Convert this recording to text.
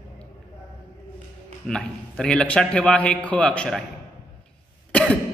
नाही. तर हे लक्षात ठेवा, हे ख अक्षर आहे.